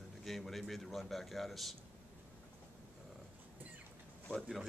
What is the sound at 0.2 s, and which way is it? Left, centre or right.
A man's voice, centre.